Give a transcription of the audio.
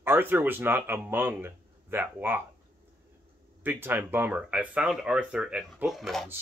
Arthur was not among that lot. Big time bummer. I found Arthur at Bookman's.